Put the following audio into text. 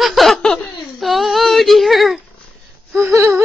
Oh dear.